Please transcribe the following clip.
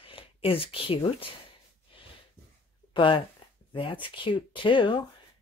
is cute, but that's cute too.